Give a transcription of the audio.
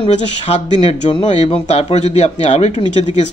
রয়েছে 7 দিনের জন্য। এবং তারপরে যদি আপনি আরও একটু নিচের দিকে